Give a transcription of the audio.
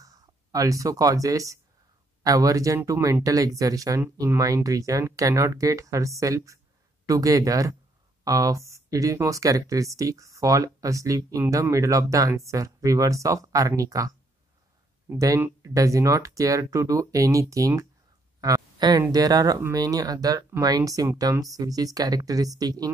Also causes aversion to mental exertion in mind region, cannot get herself together. It is most characteristic, fall asleep in the middle of the answer, reverse of arnica. Then does not care to do anything. And there are many other mind symptoms which is characteristic in